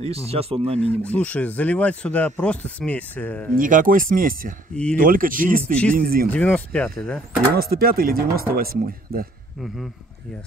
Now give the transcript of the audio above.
И сейчас он на минимуме. Слушай, заливать сюда просто смесь? Никакой смеси. Или только чистый бензин. 95-й, да? 95-й или 98-й, да. Угу, ясно.